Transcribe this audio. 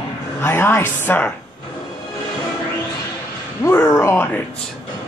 Aye, aye, sir. We're on it.